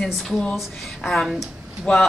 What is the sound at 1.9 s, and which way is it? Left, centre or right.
Speech, left.